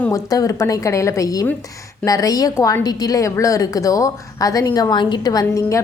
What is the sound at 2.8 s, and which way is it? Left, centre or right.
A woman's voice, left.